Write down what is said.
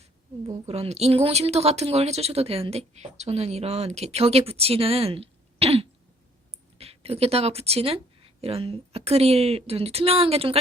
뭐 그런 인공 쉼터 같은 걸 해주셔도 되는데 저는 이런 이렇게 벽에다가 붙이는 이런 아크릴, 투명한 게 좀.